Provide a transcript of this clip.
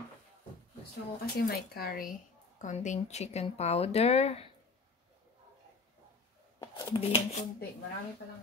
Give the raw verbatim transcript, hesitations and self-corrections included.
Gusto ko kasi may curry. Konting chicken powder. Hindi yan konti. Marami pa lang.